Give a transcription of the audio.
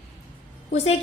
उसे।